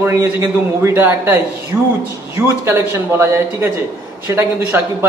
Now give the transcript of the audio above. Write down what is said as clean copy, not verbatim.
করে নিয়েছে কিন্তু মুভিটা একটা huge huge collection বলা যায়, ঠিক আছে। সেটা কিন্তু শাকিব।